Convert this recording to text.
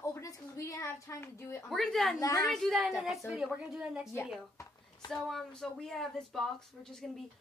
Open this because we didn't have time to do it. We're gonna do that in the next video. We're gonna do that in the next video. So we have this box. We're just gonna be